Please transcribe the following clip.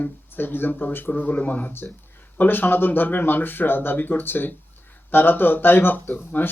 সাইকিজম প্রবেশ করবে বলে মনে হচ্ছে। ফলে সনাতন ধর্মের মানুষরা দাবি করছে, তারা তো তাই ভাবতো, মানে।